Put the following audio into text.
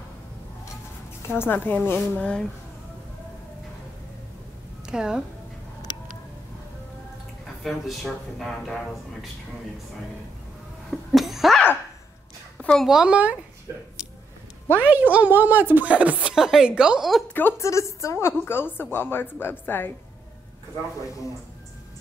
Cal's not paying me any mind. Cal? I found this shirt for $9. I'm extremely excited. From Walmart? Yeah. Why are you on Walmart's website? Go to the store. Who goes to Walmart's website? Because I don't like going.